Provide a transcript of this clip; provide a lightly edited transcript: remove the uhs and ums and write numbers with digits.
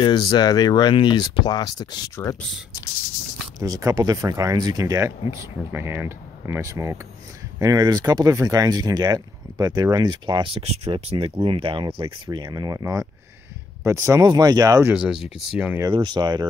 Is they run these plastic strips. There's a couple different kinds you can get. Oops, where's my hand and my smoke? Anyway, there's a couple different kinds you can get, but they run these plastic strips and they glue them down with like 3M and whatnot. But some of my gouges, as you can see on the other side,